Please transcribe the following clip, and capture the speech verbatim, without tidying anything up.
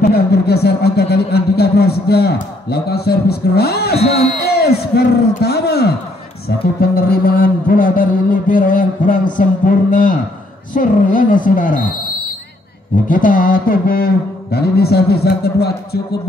Dan bergeser angka kali Andika Prasetya lakukan servis keras dan ace pertama. Satu penerimaan bola dari libero yang kurang sempurna Suryono saudara. Kita tunggu kali ini servis yang kedua cukup.